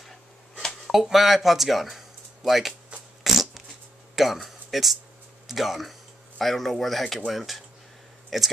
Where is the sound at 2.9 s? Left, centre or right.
Right.